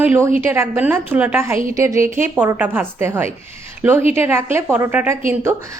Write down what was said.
লো হিটে রাখবেন না, চুলাটা হাই হিটে রেখেই পরোটা ভাজতে হয়। লো হিটে রাখলে পরোটাটা কিন্তু